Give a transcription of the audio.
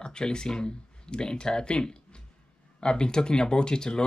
Actually seen the entire thing. I've been talking about it a lot.